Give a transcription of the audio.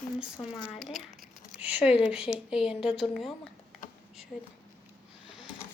Bunun son hali. Şöyle bir şey yerinde durmuyor ama. Şöyle.